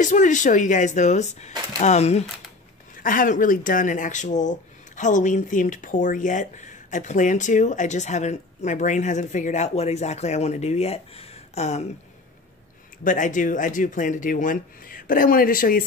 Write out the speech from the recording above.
Just wanted to show you guys those. I haven't really done an actual Halloween themed pour yet. I plan to. I just haven't, my brain hasn't figured out what exactly I want to do yet. But I do plan to do one. But I wanted to show you.